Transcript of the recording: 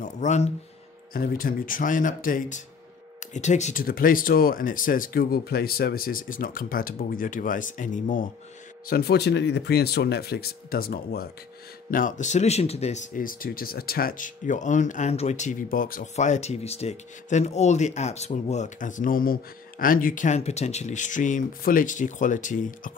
Not run, and every time you try and update, it takes you to the Play Store and it says Google Play Services is not compatible with your device anymore. So unfortunately, the pre-installed Netflix does not work. Now, the solution to this is to just attach your own Android TV box or Fire TV stick. Then all the apps will work as normal and you can potentially stream full HD quality.